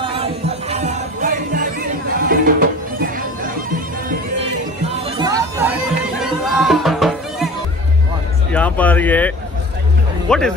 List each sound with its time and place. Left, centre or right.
0.0 s music: centre
5.1 s music: centre
8.5 s speech: centre